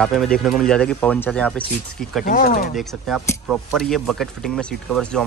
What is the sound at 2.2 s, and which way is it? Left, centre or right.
Speech, left.